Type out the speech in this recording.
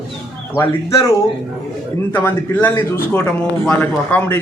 వాళ్ళిద్దరూ ఇంతమంది పిల్లల్ని చూసుకోవటము, వాళ్ళకు అకామిడేషన్.